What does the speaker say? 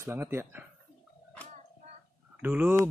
Banget ya. Dulu.